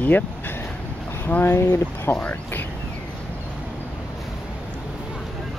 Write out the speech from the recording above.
Jepp. Hyde Park.